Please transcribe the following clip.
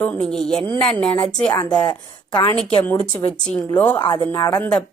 நீங்கள் என்ன நினச்சி அந்த காணிக்கை முடிச்சு வச்சிங்களோ அது நடந்த.